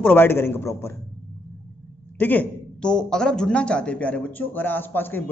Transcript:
Provide करेंगे proper, ठीक है। तो अगर आप जुड़ना चाहते हैं प्यारे बच्चों, अगर आसपास के।